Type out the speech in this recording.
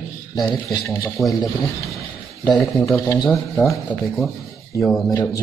Direct face पाउँछ, कोइलले पनि direct neutral पाउँछ र तपाईँको यो मेरो।